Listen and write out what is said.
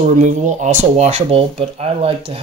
Removable, also washable, but I like to